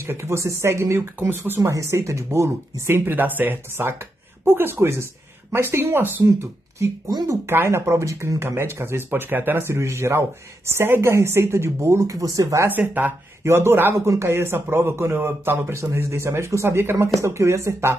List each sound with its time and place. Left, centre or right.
0.0 s a man's voice: right
1.6 s speech: right
3.1 s a man's voice: right
7.4 s a man's voice: right
12.6 s speech: right
13.4 s a man's voice: right
17.2 s speech: right